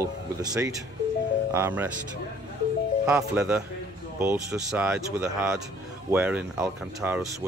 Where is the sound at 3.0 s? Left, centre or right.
Centre.